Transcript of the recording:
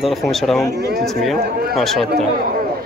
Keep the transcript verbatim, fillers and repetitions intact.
الاخوان شراهم ثلاثمية وعشرة دراهم.